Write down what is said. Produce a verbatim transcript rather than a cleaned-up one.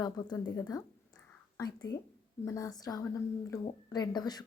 రాబోతుంది కదా. అయితే మన శ్రావణంలో రెండవ.